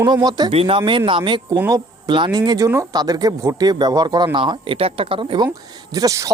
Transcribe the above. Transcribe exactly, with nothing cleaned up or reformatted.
কোনো মতে বেনামে নামে কোনো প্ল্যানিংয়ের জন্য তাদেরকে ভোটে ব্যবহার করা না হয়, এটা একটা কারণ। এবং যেটা।